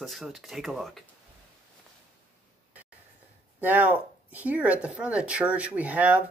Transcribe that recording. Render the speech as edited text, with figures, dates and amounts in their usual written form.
Let's go take a look. Now, here at the front of the church, we have